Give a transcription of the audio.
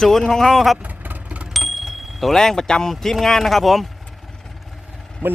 ศูนย์ของเฮาครับ ตัวแรงประจำทีมงานนะครับผม